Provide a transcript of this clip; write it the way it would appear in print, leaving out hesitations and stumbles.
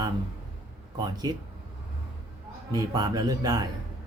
ก่อนคิด มีความระลึกได้